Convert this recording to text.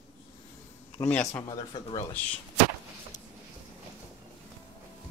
Let me ask my mother for the relish.